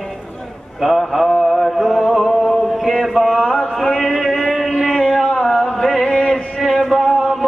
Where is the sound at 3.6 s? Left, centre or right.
Centre.